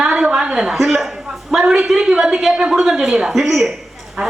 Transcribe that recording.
நான் அதுக்கு வாங்குறேனா? இல்ல. மறுபடியும் திருப்பி வந்து கேட்பேன் கொடுங்கன்னு சொல்லிடலாம். இல்லையே.